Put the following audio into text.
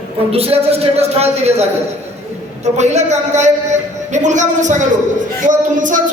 पण दुसऱ्याचं स्टेटस ठेवायला ते जागे. तर पहिलं काम काय, मी मुलगा म्हणून सांगालो किंवा तुमचा.